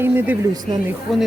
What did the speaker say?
І не дивлюсь на них. Вони